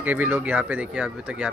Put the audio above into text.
के भी लोग यहाँ पे देखिए अभी तक यहाँ।